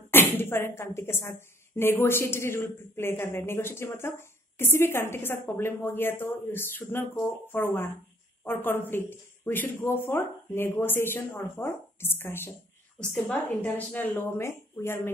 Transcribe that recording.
Different country के साथ नेगोशिएटरी role play कर रहे हैं। नेगोशिएटरी मतलब किसी भी कंट्री के साथ प्रॉब्लम हो गया तो you should not go for war और conflict, we should go for negotiation और फॉर डिस्कशन। उसके बाद इंटरनेशनल लॉ में we are.